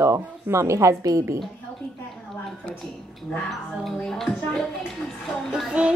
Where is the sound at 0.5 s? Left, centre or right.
Right.